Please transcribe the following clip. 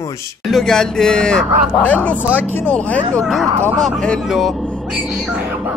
Hello geldi. Hello sakin ol. Hello dur tamam hello.